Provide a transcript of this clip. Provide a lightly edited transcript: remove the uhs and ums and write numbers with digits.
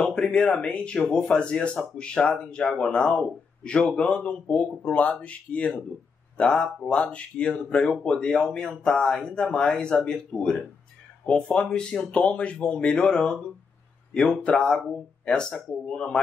Então, primeiramente, eu vou fazer essa puxada em diagonal jogando um pouco para o lado esquerdo, tá? Para o lado esquerdo, para eu poder aumentar ainda mais a abertura. Conforme os sintomas vão melhorando, eu trago essa coluna mais